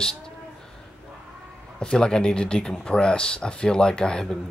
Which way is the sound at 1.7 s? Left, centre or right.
Centre.